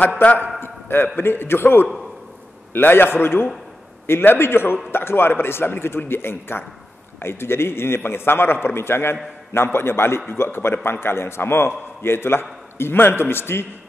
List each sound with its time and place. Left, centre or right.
0.6 s a man's voice: left